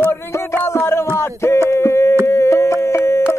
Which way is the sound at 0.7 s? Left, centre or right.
Left.